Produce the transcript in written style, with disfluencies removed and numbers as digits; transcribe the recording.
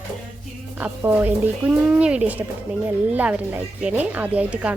അപ്പോൾ എന്റെ ഈ കുഞ്ഞു വീഡിയോ ഇഷ്ടപ്പെട്ടിട്ടുണ്ടെങ്കിൽ എല്ലാവരും ലൈക്ക് ചെയ്യണേ. ആദ്യമായിട്ട് കാണുന്ന